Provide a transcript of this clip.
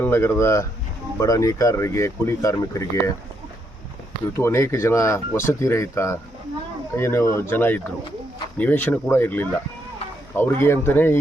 ನಗರದ ಬಡ ನೇಕಾರರಿಗೆ, ಕೂಲಿ ಕಾರ್ಮಿಕರಿಗೆ ಇವತ್ತು ಅನೇಕ ಜನ ವಸತಿ ರಹಿತ ಏನು ಜನ ಇದ್ದರು, ನಿವೇಶನ ಕೂಡ ಇರಲಿಲ್ಲ ಅವರಿಗೆ ಅಂತಲೇ.